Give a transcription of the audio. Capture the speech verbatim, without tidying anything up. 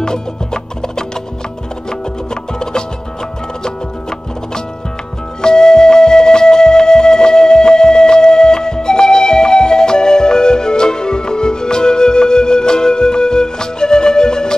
(no speech)